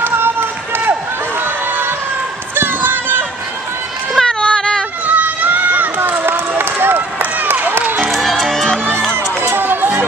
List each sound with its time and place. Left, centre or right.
0.0 s run: right
1.4 s music: right
2.5 s a sound: right
4.2 s female singing: centre
5.0 s run: right
5.9 s run: right
8.1 s music: centre
9.6 s run: right